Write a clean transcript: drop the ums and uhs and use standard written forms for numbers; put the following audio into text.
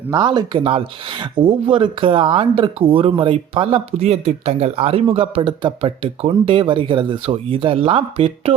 நாளுக்கு நாள் ஒவ்வொரு ஆண்டிற்கு ஒரு முறை பல புதிய திட்டங்கள் அறிமுகப்படுத்தப்பட்டு கொண்டே வருகிறது. ஸோ இதெல்லாம் பெற்றோர்.